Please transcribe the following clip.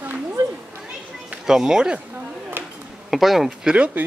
Там море? Там море? Ну, пойдем вперед.